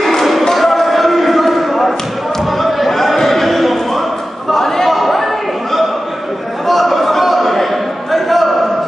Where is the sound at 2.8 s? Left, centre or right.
Centre.